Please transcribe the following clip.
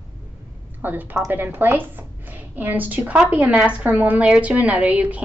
I'll just pop it in place. And to copy a mask from one layer to another, you